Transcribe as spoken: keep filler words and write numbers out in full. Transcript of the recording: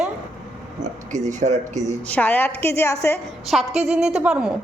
আট কেজি, সাড়ে আট কেজি। সাড়ে আট কেজি আছে, সাত কেজি নিতে পারবো।